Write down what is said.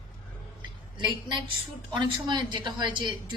Late night shoot অনেক সময় যেটা হয় যে।